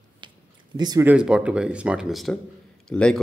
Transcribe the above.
This video is brought to by Smart Investor. Like.